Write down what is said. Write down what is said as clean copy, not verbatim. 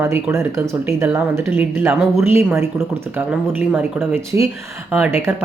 மாதிரி கூட இருக்குன்னு சொல்லிட்டு இதெல்லாம் வந்துட்டு லிட் இல்லாமல் உருளி மாதிரி கூட கொடுத்துருக்காங்க. நம்ம உருளி மாதிரி கூட வச்சு டெக்கர்.